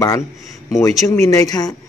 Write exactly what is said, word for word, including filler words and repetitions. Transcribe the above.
បានមួយអញ្ចឹងមានន័យថា។